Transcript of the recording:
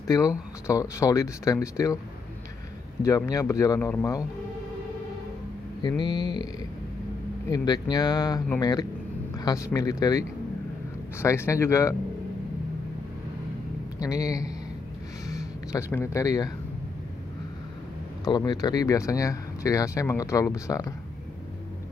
Steel, solid stainless steel. Jamnya berjalan normal. Ini indeksnya numerik, khas military. Size-nya juga ini size military ya. Kalau military biasanya ciri khasnya emang nggak terlalu besar.